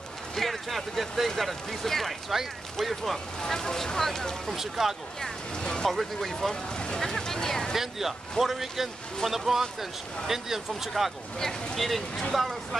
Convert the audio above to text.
We got a chance to get things at a decent price, right? Yeah. Where you from? I'm from Chicago. From Chicago. Yeah. Originally, where you from? I'm from India. India. Puerto Rican from the Bronx and Indian from Chicago. Yeah. Eating $2 slice.